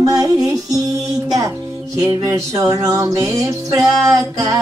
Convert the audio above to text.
Madrecita, si el verso no me fracasa.